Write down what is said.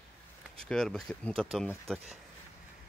És körbe mutatom nektek.